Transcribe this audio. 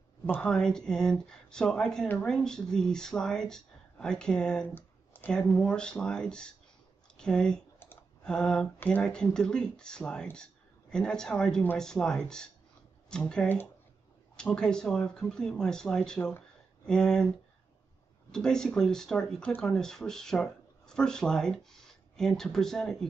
behind, and so I can arrange the slides. I can add more slides, okay, and I can delete slides, and that's how I do my slides. Okay, so I've completed my slideshow, and to start, you click on this first slide, and to present it, you